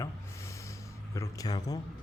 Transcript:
이렇게 하고.